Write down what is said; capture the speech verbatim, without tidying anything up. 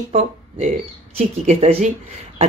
De Chiqui que está allí, a